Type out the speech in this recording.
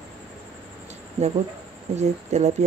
দেখো এই যে তেলাপিয়া।